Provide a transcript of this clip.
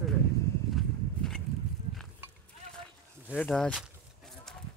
Verdade.